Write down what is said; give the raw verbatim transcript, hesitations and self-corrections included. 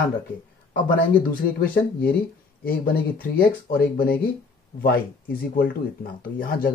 रखें। अब बनाएंगे दूसरी इक्वेशन, ये रही, एक बनेगी थ्री एक्स और एक बनेगी y is equal to इतना। तो यहाँ जगह।